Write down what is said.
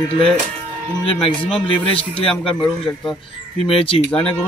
दितले, म्हणजे maximum leverage कितली आमकां मेळूंक शकता ती मेळची, जाणे करून.